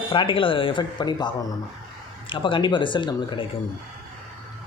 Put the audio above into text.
ப்ராக்டிக்கலாக அதை எஃபெக்ட் பண்ணி பார்க்கணும் நம்ம. அப்போ கண்டிப்பாக ரிசல்ட் நம்மளுக்கு கிடைக்கும்.